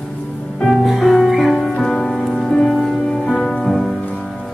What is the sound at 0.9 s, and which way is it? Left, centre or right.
Music, centre.